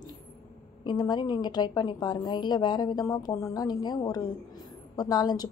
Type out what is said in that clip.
இந்த மாதிரி நீங்கள் ட்ரை பண்ணி பாருங்கள். இல்லை வேறு விதமாக போடணுன்னா நீங்கள் ஒரு 4-5.